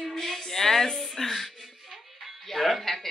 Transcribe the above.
Yes. Yeah, I'm happy.